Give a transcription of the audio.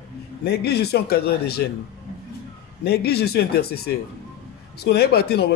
Na église, je suis encadreur des jeunes. Na église, je suis intercesseur. Parce que nayeba te na.